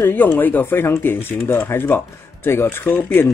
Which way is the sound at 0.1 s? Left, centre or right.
Left.